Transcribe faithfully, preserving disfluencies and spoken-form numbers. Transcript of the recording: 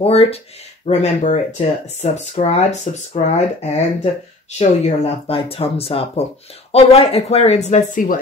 Remember to subscribe, subscribe, and show your love by thumbs up. All right, Aquarians, let's see what